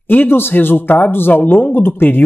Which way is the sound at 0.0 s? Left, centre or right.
Left.